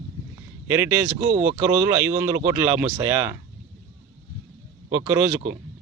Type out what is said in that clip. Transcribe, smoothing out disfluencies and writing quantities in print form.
హెరిటేజ్కు ఒక్క రోజులో 500 కోట్ల లాభం వస్తాయా ఒక్క రోజుకు?